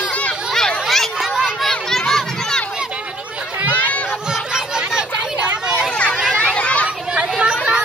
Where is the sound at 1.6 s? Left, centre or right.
Centre.